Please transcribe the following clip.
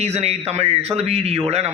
Season 8 Tamil. So அந்த வீடியோவில் நம்ம